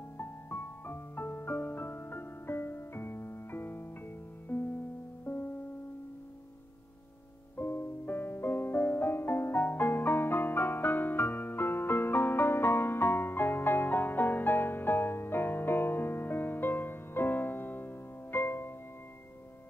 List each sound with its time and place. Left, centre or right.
0.2 s music: left
4.5 s music: left
7.5 s music: left